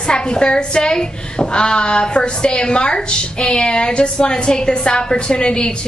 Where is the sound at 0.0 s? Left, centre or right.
Left.